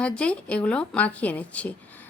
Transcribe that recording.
সাহায্যেই এগুলো মাখিয়ে নিচ্ছি।